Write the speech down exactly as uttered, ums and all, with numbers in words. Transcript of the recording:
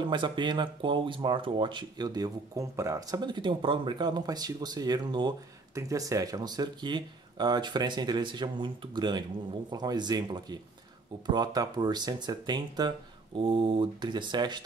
Mais a pena, qual smartwatch eu devo comprar? Sabendo que tem um Pro no mercado, não faz sentido você ir no trinta e sete, a não ser que a diferença entre eles seja muito grande. Vamos colocar um exemplo aqui. O Pro está por cento e setenta, o trinta e sete.